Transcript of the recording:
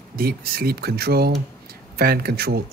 Deep sleep control, fan control.